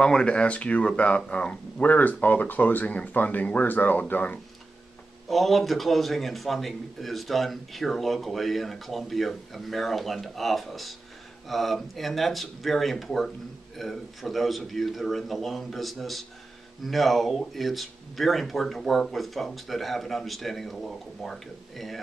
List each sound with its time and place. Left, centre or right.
0.0 s speech: centre
5.3 s a man's voice: centre